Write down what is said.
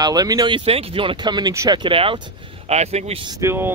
Let me know what you think if you want to come in and check it out. I think we still